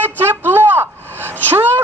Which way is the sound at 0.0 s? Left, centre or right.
Right.